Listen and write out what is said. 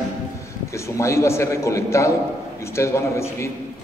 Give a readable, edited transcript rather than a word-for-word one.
Que su maíz va a ser recolectado y ustedes van a recibir.